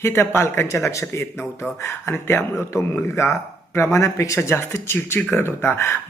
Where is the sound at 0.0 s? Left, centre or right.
Left.